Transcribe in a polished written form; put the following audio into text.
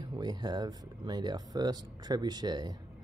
We have made our first trebuchet.